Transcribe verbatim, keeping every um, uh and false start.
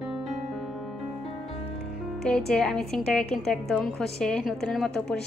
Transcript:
তো এই যে আমি সিঙ্কটাকে কিন্তু একদম ঘষে নতুনের মতো পরিষ্কার।